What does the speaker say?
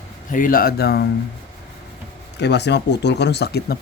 Hay laad ang kay basi maputol karon, sakit na.